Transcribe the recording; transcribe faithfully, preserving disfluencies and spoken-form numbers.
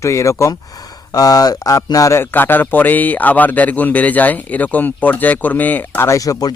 এরকম। আপনার কাটার পরেই আবার দেড় গুণ বেড়ে যায়, এরকম পর্যায়ক্রমে আড়াইশো।